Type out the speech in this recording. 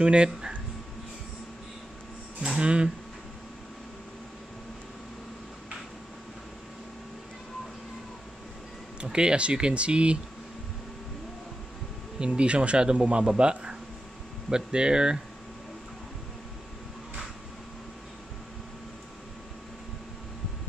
Unit. Okay, as you can see, hindi siya masyadong bumababa. But there,